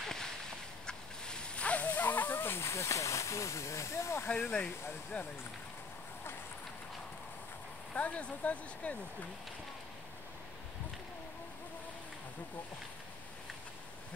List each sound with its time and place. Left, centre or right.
0.0 s a sound: centre; by 4.3 s left
4.3 s speech: left
7.9 s speech: left